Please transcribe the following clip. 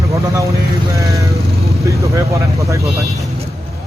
ঘটনা উনি উত্তেজিত হয়ে পড়েন কথায় কথায়।